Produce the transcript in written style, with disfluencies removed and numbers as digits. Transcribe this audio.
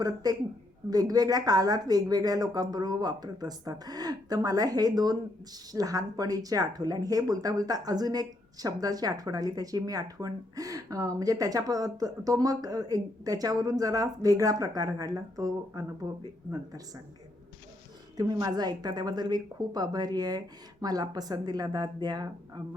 प्रत्येक वेगवेगळ्या काळात वेगवेगळ्या लोकांबरोबर वापरत असतात. तर मला हे दोन लहानपणीचे आठवले आणि हे बोलता बोलता अजून एक शब्दाची आठवण आली. त्याची मी आठवण म्हणजे तो मग एक त्याच्यावरून जरा वेगळा प्रकार घडला, तो अनुभव नंतर सांगेन. तुम्ही माझं ऐकता त्याबद्दल मी खूप आभारी आहे. मला पसंतीला दाद द्या.